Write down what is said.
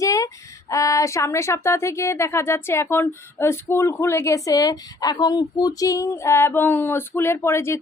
যে সামনের সপ্তাহ থেকে দেখা যাচ্ছে এখন স্কুল খুলে গেছে, এখন কোচিং এবং স্কুলের পরে যে।